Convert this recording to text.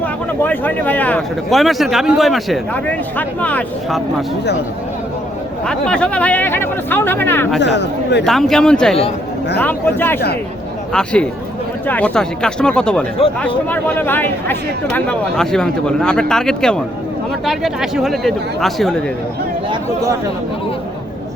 এখনো বয়স হয়নি ভাইয়া। কয় মাসের গাভিন? কয় মাসের? যাবেন 7 মাস। 7 মাস। 7 মাস হবে ভাইয়া, এখানে কোনো সাউন্ড হবে না। আচ্ছা, দাম কেমন চাইলে? দাম 85। 80? 85। 85। কাস্টমার কত বলে? কাস্টমার বলে ভাই 80 একটু ভাঙবা বলে। 80 ভাঙতে বলেন। আপনার টার্গেট কেমন? আমার টার্গেট 80 হলে দিয়ে দেবো। 80 হলে দিয়ে দেবেন।